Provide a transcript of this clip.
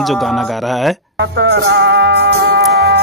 जो गाना गा रहा है।